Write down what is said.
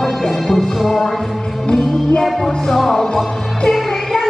也不说你，你也不说我，姐妹两。